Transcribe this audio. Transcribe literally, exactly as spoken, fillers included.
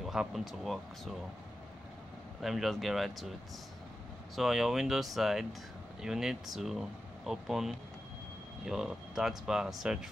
Happen to work. So let me just get right to it. So on your Windows side, you need to open your taskbar and search.